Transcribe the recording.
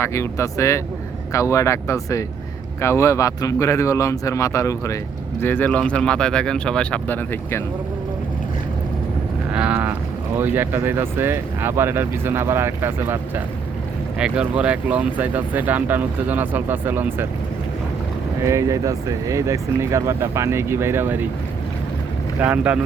পাখি উঠতাছে, কাউয়া ডাকতাছে, কাউয়া বাথরুম করে দিব লঞ্চের মাথার উপরে। যে যে লঞ্চের মাথায় থাকেন সবাই সাবধানে থাকেন। ওই যে একটা যাইতাছে, আবার এটার পিছনে আবার আরেকটা আছে বাচ্চা। একের পর এক লঞ্চ যাইতাছে, টান টান উত্তেজনা চলতাছে লঞ্চের। এই যাইতাছে, এই দেখছেন নি কারবারটা, পানি কি বাইরা বাইরি, টান টান।